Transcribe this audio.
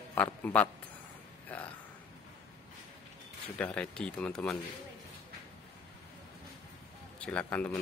Part 4 ya, sudah ready teman-teman. Silakan teman.